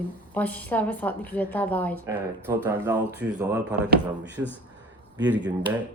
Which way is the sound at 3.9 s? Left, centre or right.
Right.